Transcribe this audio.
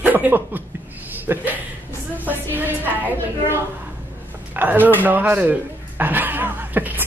Holy shit. This is supposed to be the tie, but you know. I don't know how to.